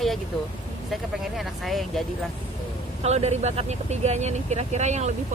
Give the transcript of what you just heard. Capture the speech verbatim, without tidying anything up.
Gitu. Saya kepengennya anak saya yang jadilah gitu. Kalau dari bakatnya ketiganya nih, kira-kira yang lebih